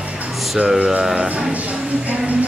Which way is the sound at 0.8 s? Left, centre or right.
Right.